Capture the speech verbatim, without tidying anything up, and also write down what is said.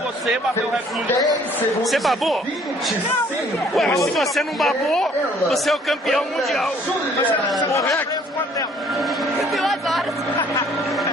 Você bateu o recorde mundial. Você babou? Ué, mas se você não babou, você é o campeão mundial. O recorde. Quanto tempo? Duas horas.